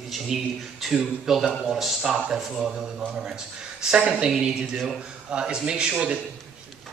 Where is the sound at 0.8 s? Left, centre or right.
Centre.